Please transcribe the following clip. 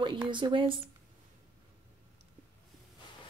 What yuzu is?